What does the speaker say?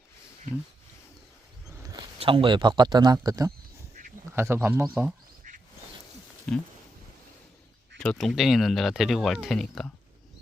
응? 창고에 밥 갖다 놨거든? 가서 밥 먹어. 응? 저 뚱땡이는 내가 데리고 갈 테니까.